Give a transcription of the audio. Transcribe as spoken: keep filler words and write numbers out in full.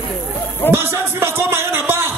Ba jeune fille bakoma ye na bar.